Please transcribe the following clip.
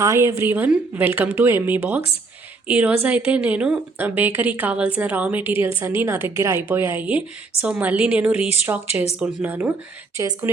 Hi everyone, welcome to Emmy box. ఈరోజు అయితే నేను బేకరీ కావాల్సిన రా మెటీరియల్స్ అన్నీ నా దగ్గర అయిపోయాయి. సో మళ్ళీ నేను రీస్టాక్ చేసుకుంటున్నాను.